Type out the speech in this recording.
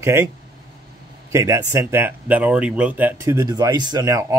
Okay, that sent that, that already wrote that to the device. So now